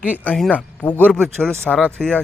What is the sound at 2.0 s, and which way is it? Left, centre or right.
Speech, centre.